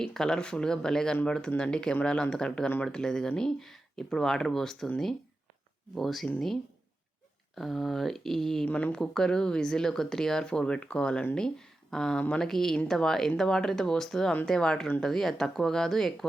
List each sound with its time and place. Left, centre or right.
0.0 s speech: centre
5.9 s speech: centre
7.5 s speech: centre
8.6 s speech: centre